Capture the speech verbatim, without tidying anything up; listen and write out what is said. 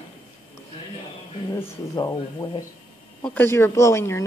And this is all wet. Well, 'cause you were blowing your